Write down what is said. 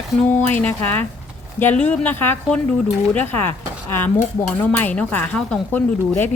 หน่อยนะคะ อย่าลืมนะคะ คนดูๆเด้อค่ะหมกหม้อหน่อไม้เนาะค่ะเฮาต้องคนดูๆได้